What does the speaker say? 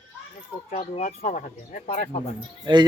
কোকচা দোয়াত সব আঠা দিয়ে পাড়ায় সব আঠা। এই।